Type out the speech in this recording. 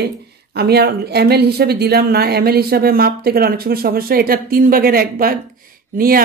আমি আর ml হিসাবে দিলাম না, ml হিসাবে মাপতে গেলে অনেক সময় সমস্যা। এটা 3 ভাগের 1 ভাগ নিয়ে।